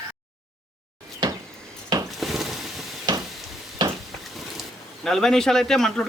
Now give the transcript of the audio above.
40 నిమిషాలు అయితే మంటలు.